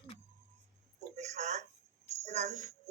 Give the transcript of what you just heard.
ถูกไหมคะ ฉะนั้น